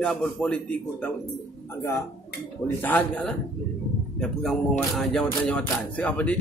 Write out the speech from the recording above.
Berpolitik pun agak boleh tahan lah. Dia pegang jawatan-jawatan. Serah pada.